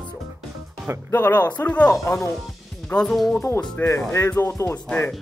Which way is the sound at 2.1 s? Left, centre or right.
Left.